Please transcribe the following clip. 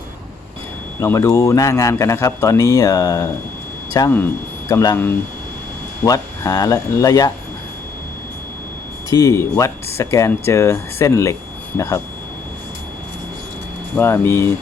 เรามาดูหน้างานกันนะครับ ตอนนี้ ช่างกำลัง วัดหาระยะ ที่วัดสแกนเจอเส้นเหล็กนะครับ ว่ามี